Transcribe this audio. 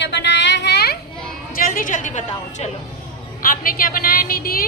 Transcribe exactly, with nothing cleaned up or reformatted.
क्या बनाया है? जल्दी जल्दी बताओ। चलो, आपने क्या बनाया निधि?